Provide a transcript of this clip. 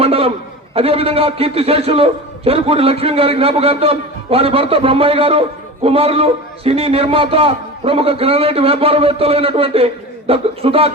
మండలం. అదేవిధంగా కీర్తిశేషులు చెరుకూరి లక్ష్మి గారి జ్ఞాపకార్థం వారి భర్త బ్రహ్మయ్య గారు, కుమారులు, సినీ నిర్మాత, ప్రముఖ గ్రానైట్ వ్యాపారవేత్తలైనటువంటి సుధా.